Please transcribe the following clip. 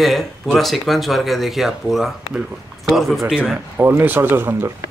ये पूरा sequence work है, देखिए आप पूरा। बिल्कुल 450 में। ओनली 450 के अंदर।